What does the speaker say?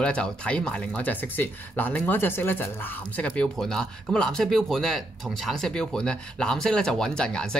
咧就睇埋另外一隻色先。嗱，另外一隻色咧就係藍色嘅錶盤啊。咁啊，藍色錶盤咧同橙色錶盤咧，藍色咧就穩陣顏色。